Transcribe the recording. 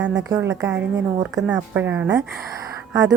എന്നൊക്കെയുള്ള കാര്യം ഞാൻ ഓർക്കുന്ന അപ്പോഴാണ്. അത്.